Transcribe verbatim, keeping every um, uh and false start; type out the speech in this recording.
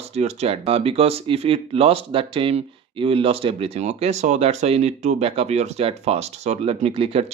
Your chat, uh, because if it lost that time, you will lost everything. Okay, so that's why you need to back up your chat first. So let me click here.